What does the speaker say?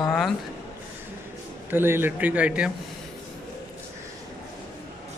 এটা হলো electric item.